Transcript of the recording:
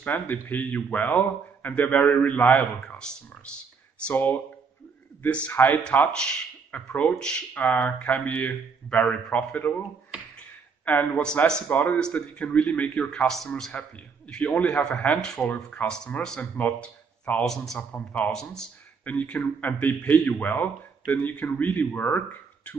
They pay you well, and they're very reliable customers. So this high touch approach can be very profitable. And what's nice about it is that you can really make your customers happy. If you only have a handful of customers and not thousands upon thousands, then you can, and they pay you well, then you can really work to